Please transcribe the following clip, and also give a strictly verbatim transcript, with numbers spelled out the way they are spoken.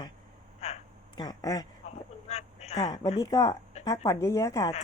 ค่ะ ค่ะอ่ะ ขอบพระคุณมากอาจารย์ ค่ะ วันนี้ก็พักผ่อนเยอะๆค่ะ